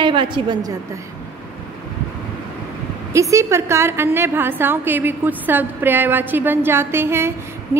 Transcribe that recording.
पर्यायवाची बन जाता है। इसी प्रकार अन्य भाषाओं के भी कुछ शब्द पर्यायवाची बन जाते हैं।